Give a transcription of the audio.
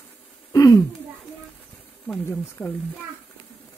Panjang sekali.